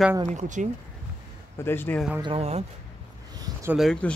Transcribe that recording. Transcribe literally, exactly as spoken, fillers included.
Camera niet goed zien. Maar deze dingen hangt er allemaal aan. Het is wel leuk, dus.